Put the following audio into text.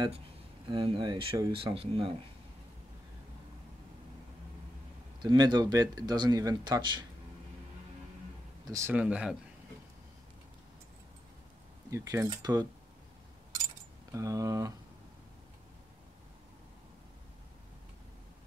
And I show you something now. The middle bit doesn't even touch the cylinder head. You can put